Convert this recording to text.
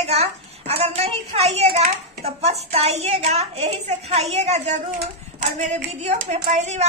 अगर नहीं खाइएगा तो पछताइएगा, यही से खाइएगा जरूर। और मेरे वीडियो में पहली बार।